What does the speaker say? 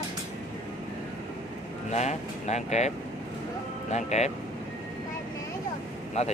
Ná, ná kép. Ná kép. Ná.